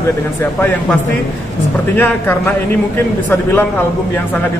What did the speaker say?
Duet dengan siapa? Yang pasti sepertinya karena ini mungkin bisa dibilang album yang sangat.